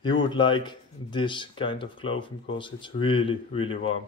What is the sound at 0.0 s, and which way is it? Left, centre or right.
A man's voice, centre.